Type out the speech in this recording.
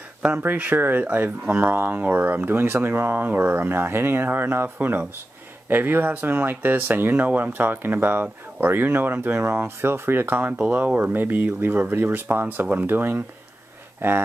But I'm pretty sure I'm wrong, or I'm doing something wrong, or I'm not hitting it hard enough, who knows. If you have something like this and you know what I'm talking about, or you know what I'm doing wrong, feel free to comment below or maybe leave a video response of what I'm doing.